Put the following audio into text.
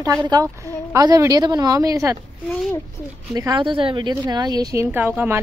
उठा के दिखाओ, आओ जरा वीडियो तो बनवाओ मेरे साथ। नहीं दिखाओ तो जरा वीडियो तो दिखाओ। ये शीन काव का।